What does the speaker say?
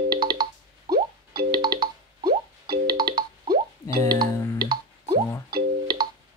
And some more.